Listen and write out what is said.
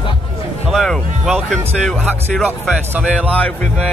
Hello, welcome to Haxey Rockfest. I'm here live with